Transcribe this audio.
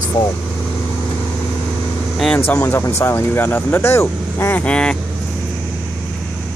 Full. And someone's up in silent, you got nothing to do.